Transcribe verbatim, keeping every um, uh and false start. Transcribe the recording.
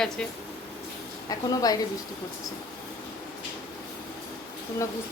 গেছে, এখনও বাইরে বৃষ্টি পড়ছে। তোমরা বুঝতে।